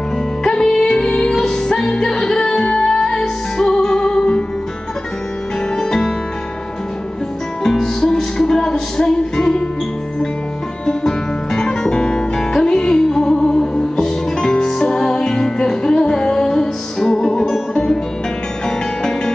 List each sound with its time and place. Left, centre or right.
0.4 s music: centre
5.8 s music: centre
7.6 s music: centre
10.9 s music: centre